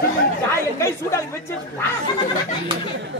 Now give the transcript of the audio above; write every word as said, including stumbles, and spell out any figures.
என் கை சூடாக வச்சு.